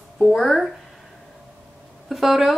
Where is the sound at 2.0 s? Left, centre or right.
Centre.